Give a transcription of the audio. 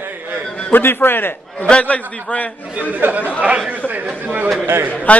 Where D-Fran at? Congratulations, D-Fran. Hey. How